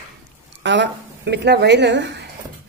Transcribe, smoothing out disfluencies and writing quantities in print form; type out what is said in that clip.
Aber mittlerweile